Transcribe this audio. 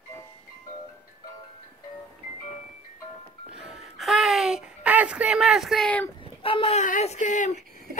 Hi, ice cream, ice cream, Mama, ice cream.